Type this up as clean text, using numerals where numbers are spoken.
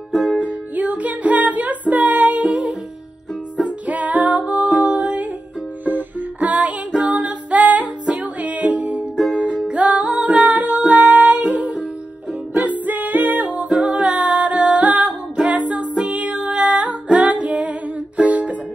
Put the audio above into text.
You can have your space, cowboy. I ain't gonna fence you in. Go right away in your Silverado. Guess I'll see you around again, 'cause I